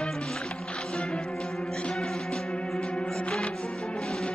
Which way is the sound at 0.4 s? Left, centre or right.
Left.